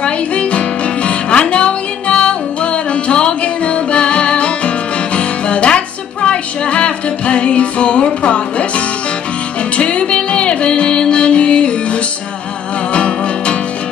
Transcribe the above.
Gravy. I know you know what I'm talking about, but that's the price you have to pay for progress and to be living in the New South.